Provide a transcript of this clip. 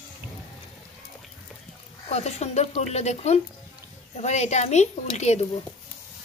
কত সুন্দর ফুটলো দেখুন। এবার এটা আমি উল্টিয়ে দেবো।